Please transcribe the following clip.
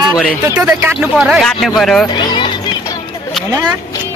त्यो त काट्नु पर्यो। काट्नु पर्यो। होइन।